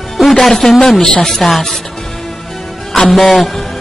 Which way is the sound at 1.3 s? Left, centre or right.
Centre.